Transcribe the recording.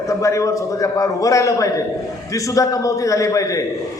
कर्तबगारीवर स्वतःच्या पायावर उभं राहिलं पाहिजे, ती सुद्धा कमवती झाली पाहिजे.